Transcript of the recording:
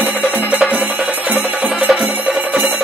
(no speech)